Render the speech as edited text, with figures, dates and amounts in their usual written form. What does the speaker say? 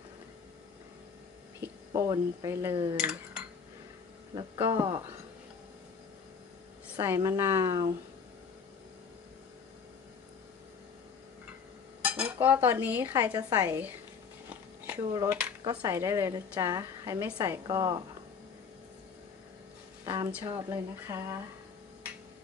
พริกป่นไปเลย แล้วก็ ใส่มะนาว แล้วก็ตอนนี้ใครจะใส่ ชูรสก็ใส่ได้เลยนะจ๊ะ ใครไม่ใส่ก็ตามชอบเลยนะคะ